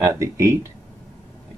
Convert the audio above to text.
Add the 8.